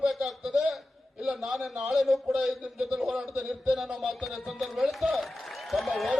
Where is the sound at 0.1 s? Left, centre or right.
Centre.